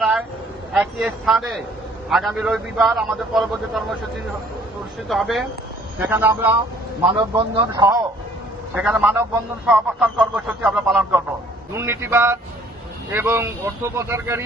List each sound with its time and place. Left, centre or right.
0.0 s a sound: centre
0.7 s a man's voice: centre
5.0 s a man's voice: centre
7.1 s speech: centre
8.7 s a man's voice: centre